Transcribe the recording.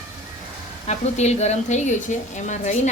આપણું તેલ ગરમ થઈ ગયું છે, એમાં રઈ.